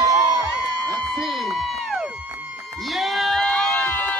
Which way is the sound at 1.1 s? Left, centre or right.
Centre.